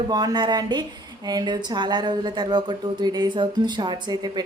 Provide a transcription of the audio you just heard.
బాగున్నారా అండి? అండ్ చాలా రోజుల తర్వాత ఒక 2-3 డేస్ అవుతుంది షార్ట్స్ అయితే.